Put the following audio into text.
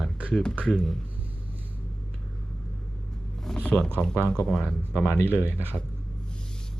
คืบครึ่ง ส่วนความกว้างก็ประมาณนี้เลยนะครับ